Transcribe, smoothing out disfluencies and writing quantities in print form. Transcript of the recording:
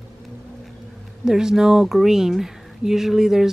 There's no green. Usually there's